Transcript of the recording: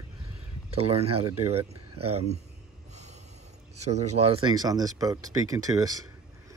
to learn how to do it. So there's a lot of things on this boat speaking to us.